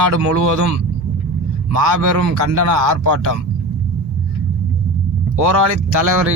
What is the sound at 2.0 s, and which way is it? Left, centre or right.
Speech, right.